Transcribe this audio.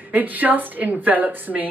It just envelops me.